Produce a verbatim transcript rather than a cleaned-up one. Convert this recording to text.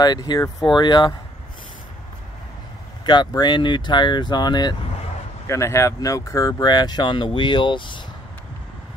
Right here for you. Got brand new tires on it. Gonna have no curb rash on the wheels.